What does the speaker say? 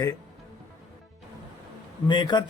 Maker.